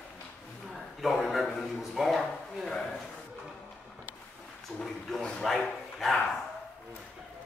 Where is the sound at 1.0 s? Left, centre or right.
Centre.